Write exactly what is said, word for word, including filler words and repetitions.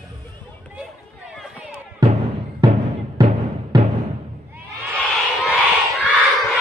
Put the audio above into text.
(no speech)